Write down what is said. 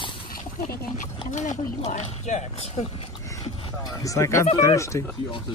Okay, baby. I don't know who you are. Jax. He's like, I'm thirsty.